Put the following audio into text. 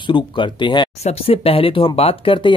शुरू करते हैं। सबसे पहले तो हम बात करते हैं।